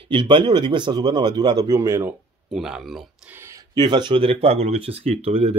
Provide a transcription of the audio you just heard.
Il bagliore di questa supernova è durato più o meno un anno. Io vi faccio vedere qua quello che c'è scritto, vedete?